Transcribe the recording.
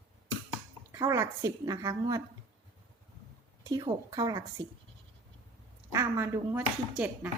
เข้าหลัก10นะคะ งวด ที่6เข้าหลัก10มาดูงวดที่7นะคะ